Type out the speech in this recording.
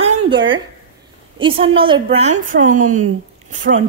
Anger is another brand from